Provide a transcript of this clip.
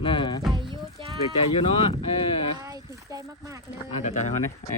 นะ ใจอยู่จ้า ถืกใจอยู่เนาะ เออ ใจ ถืกใจมากๆ เลย กระจายเขาเนี่ย